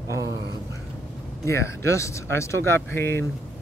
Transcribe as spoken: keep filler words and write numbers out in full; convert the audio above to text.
Um, yeah, just, I still got pain.